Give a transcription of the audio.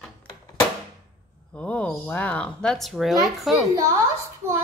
Oh, wow. That's really cool. That's the last one.